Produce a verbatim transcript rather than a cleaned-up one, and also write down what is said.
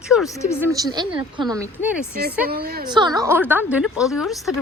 Bakıyoruz ki bizim için en ekonomik neresiyse sonra oradan dönüp alıyoruz. Tabii.